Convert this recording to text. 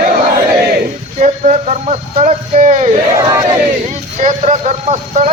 ಶ್ರೀ ಕ್ಷೇತ್ರ ಧರ್ಮಸ್ಥಳಕ್ಕೆ, ಶ್ರೀ ಕ್ಷೇತ್ರ ಧರ್ಮಸ್ಥಳ.